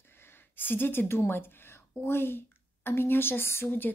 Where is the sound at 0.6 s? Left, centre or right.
Left.